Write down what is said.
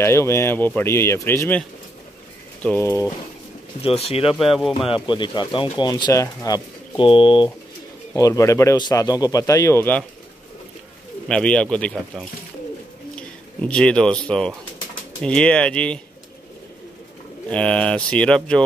आए हुए हैं, वो पड़ी हुई है फ्रिज में। तो जो सिरप है वो मैं आपको दिखाता हूँ कौन सा है, आपको और बड़े बड़े उस्तादों को पता ही होगा, मैं अभी आपको दिखाता हूँ। जी दोस्तों, ये है जी सिरप जो।